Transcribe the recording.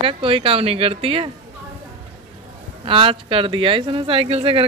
का कोई काम नहीं करती है, आज कर दिया इसने साइकिल से घर।